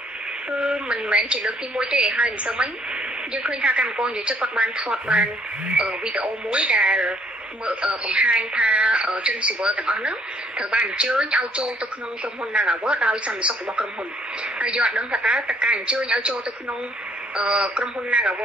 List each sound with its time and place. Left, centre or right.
0.5 s a woman's voice: right
2.0 s a woman's voice: right
17.5 s a woman's voice: right